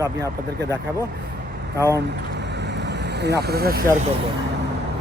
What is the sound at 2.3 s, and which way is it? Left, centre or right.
Vehicle, right.